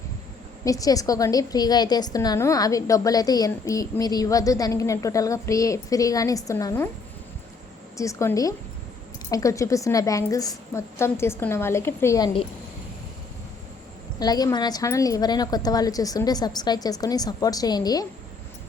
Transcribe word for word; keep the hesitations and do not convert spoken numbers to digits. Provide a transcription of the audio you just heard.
Miss చేసుకోకండి. ఫ్రీగా అయితే ఇస్తున్నాను. అవి డబ్బులు అయితే మీరు ఇవ్వద్దు, దానికి నేను టోటల్గా ఫ్రీ ఫ్రీగానే ఇస్తున్నాను, తీసుకోండి. ఇక్కడ చూపిస్తున్న బ్యాంగిల్స్ మొత్తం తీసుకున్న వాళ్ళకి ఫ్రీ అండి. అలాగే మన ఛానల్ని ఎవరైనా కొత్త వాళ్ళు చూస్తుంటే సబ్స్క్రైబ్ చేసుకొని సపోర్ట్ చేయండి.